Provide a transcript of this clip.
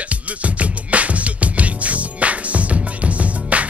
Listen to the mix, mix, mix, mix.